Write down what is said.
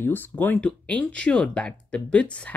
Going to ensure that the bits